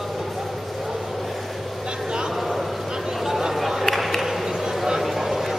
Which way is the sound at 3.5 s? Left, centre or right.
Centre.